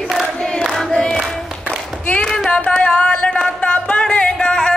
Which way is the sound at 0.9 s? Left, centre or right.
Centre.